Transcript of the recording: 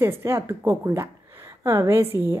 వేస్తే అతుక్కోకుండా వేసి.